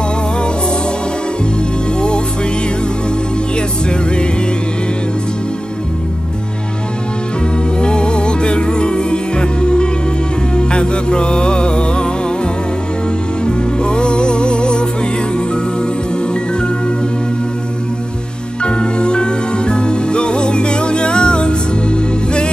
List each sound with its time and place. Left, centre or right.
2.0 s music: left
3.5 s music: left
7.8 s music: left
13.5 s music: left
18.6 s music: left